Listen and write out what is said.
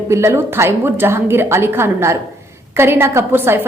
పిల్లలు తైమూర్, జహంగీర్ అలీఖాన్ ఉన్నారు. కరీనా కపూర్, సైఫ్.